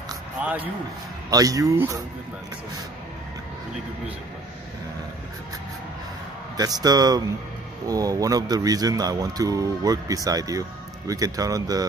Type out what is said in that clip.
Are you? Are you? So good, man. So good. Really good music, man. That's the one of the reason I want to work beside you. We can turn on the